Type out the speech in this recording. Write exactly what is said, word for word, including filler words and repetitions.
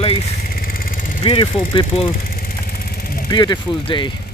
Place, beautiful people, beautiful day.